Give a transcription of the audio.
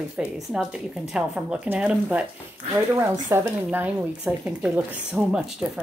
Phase. Not that you can tell from looking at them, but right around 7 and 9 weeks, I think they look so much different.